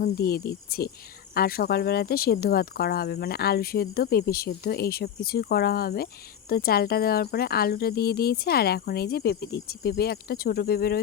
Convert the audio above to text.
দিয়ে দিচ্ছি। আর সকালবেলাতে সেদ্ধ ভাত করা হবে, মানে আলু সেদ্ধ, পেঁপে সেদ্ধ, এইসব কিছুই করা হবে। তো চালটা দেওয়ার পরে আলুটা দিয়ে দিয়েছি, আর এখন এই যে পেঁপে দিচ্ছি। পেঁপে একটা ছোটো পেঁপে রয়েছে।